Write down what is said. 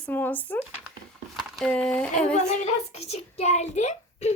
Olsun. Evet. Bana biraz küçük geldi.